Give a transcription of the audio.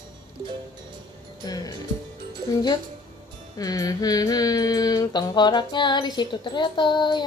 Lanjut. Tengkoraknya di situ ternyata.